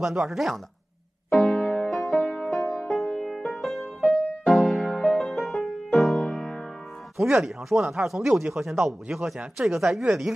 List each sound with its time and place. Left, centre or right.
0.0 s speech: centre
1.3 s music: centre
7.2 s speech: centre